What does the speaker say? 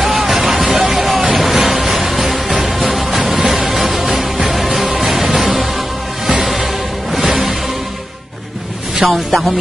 16.